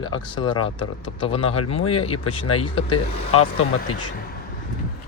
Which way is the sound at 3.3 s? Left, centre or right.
Left.